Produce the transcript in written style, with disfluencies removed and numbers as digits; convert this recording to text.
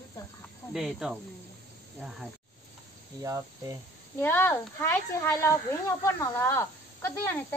Để tàu hai. Ib ob peb. Niam, hais tsis hais los kuv yeej yog poj nom lawm. Koj twb yog niam tais.